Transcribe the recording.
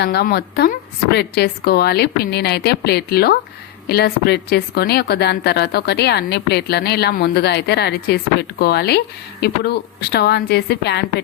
మొత్తం స్ప్రెడ్ చేసుకోవాలి. పిండిని అయితే ప్లేట్లో ఇలా స్ప్రెడ్ చేసుకొని ఒకదాని తర్వాత ఒకటి అన్ని ప్లేట్లను ఇలా ముందుగా అయితే రెడీ చేసి పెట్టుకోవాలి. ఇప్పుడు స్టవ్ ఆన్ చేసి ప్యాన్.